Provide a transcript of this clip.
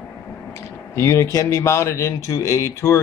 The unit can be mounted into a tour